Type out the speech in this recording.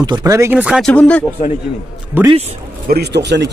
Пробег imiz qancha bunda? 92 ming. 100 192.